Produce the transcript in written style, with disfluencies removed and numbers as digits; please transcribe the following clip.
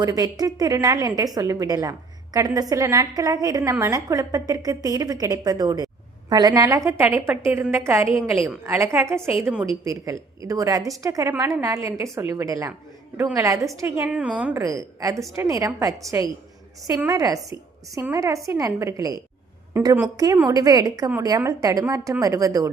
ஒரு வெற்றி திருநாள் என்றே சொல்லிவிடலாம். கடந்த சில நாட்களாக இருந்த மனக்குழப்பத்திற்கு தீர்வு கிடைப்பதோடு பல நாளாக தடைப்பட்டிருந்த காரியங்களையும் அழகாக செய்து முடிப்பீர்கள். இது ஒரு அதிர்ஷ்டகரமான நாள் என்றே சொல்லிவிடலாம். இன்று உங்கள் அதிர்ஷ்ட எண் 3, அதிர்ஷ்ட நிறம் பச்சை. சிம்மராசி. சிம்மராசி நண்பர்களே, இன்று முக்கிய முடிவை எடுக்க முடியாமல் தடுமாற்றம் வருவதோடு.